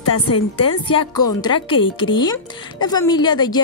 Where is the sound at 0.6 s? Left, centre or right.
Centre.